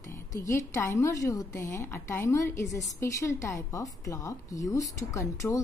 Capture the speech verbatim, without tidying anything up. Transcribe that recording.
हैं। तो ये टाइमर जो होते हैं, a timer is a special type of clock used to control।